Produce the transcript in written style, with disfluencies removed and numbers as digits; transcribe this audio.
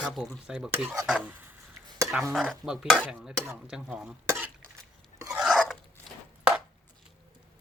ครับผมใส่บักพริกแข็ง ตำบักพริกแข็งเลยพี่น้องมันจังหอม